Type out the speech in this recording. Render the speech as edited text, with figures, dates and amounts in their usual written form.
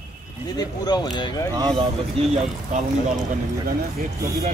नहीं, पूरा हो जाएगा। हाँ, बस यही कॉलोनी वालों का निवेदन है।